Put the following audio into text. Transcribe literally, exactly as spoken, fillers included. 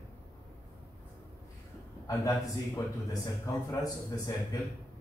And that is equal to the circumference of the circle.